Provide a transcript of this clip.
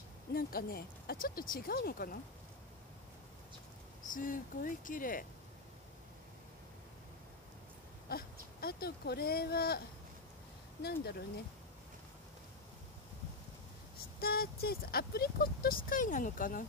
なんかね、あ、ちょっと違うのかな。すごい綺麗。あとこれはなんだろうね、スターチェイス、アプリコットスカイなのかな。